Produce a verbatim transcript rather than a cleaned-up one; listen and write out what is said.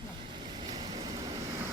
(no speech)